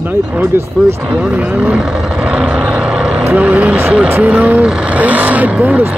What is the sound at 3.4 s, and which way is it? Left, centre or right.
Speech, right.